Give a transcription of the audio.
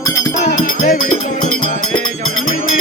దేవి.